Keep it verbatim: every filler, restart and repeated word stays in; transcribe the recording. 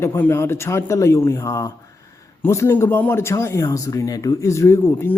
တပ်ဖွဲ့များတခြားတပ်လက်ရုံးတွေဟာမွတ်စလင်ကမ္ဘာမှာတခြားအင်အားစုတွေနဲ့အတူအစ္စရေးကိုပြင်း